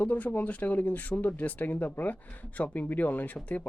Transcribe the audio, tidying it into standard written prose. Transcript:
1750 টাকা হলে কিন্তু সুন্দর ড্রেসটা কিন্তু আপনারা shopping video online shop থেকে।